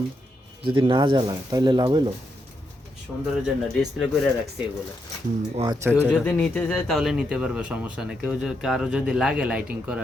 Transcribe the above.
যদি না জ্বালায় তাহলে লাভ হইলো? সুন্দরের জন্য ডিসপ্লে করে রাখছি এগুলো। ও আচ্ছা। আচ্ছা। কেউ যদি নিতে চায় তাহলে নিতে পারবে, সমস্যা নেই। কেউ যদি কারো যদি লাগে লাইটিং করা।